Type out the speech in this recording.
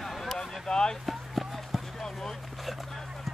Nie daj, nie daj. Nie fauluj.